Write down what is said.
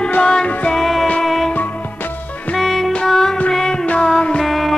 Lonceng. Neng nong neng nong neng.